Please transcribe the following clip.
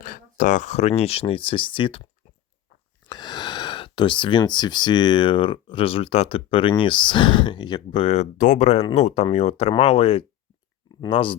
Та хронічний цистит. Тобто він ці всі результати переніс якби добре. Ну, там його тримали. Нас.